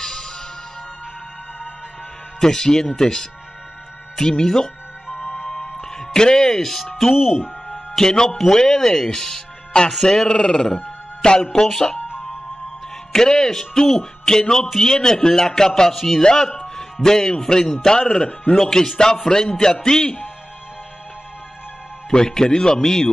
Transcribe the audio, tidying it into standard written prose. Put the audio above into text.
¿Te sientes tímido? ¿Crees tú que no puedes hacer tal cosa? ¿Crees tú que no tienes la capacidad de enfrentar lo que está frente a ti? Pues, querido amigo,